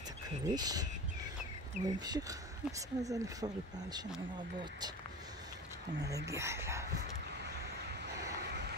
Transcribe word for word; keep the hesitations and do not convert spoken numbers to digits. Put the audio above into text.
את הכביש, הוא המשיך המסע הזה לפעול, פעל שנים רבות. עומר הגיע אליו.